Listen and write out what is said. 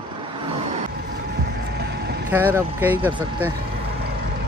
खैर अब क्या ही कर सकते हैं।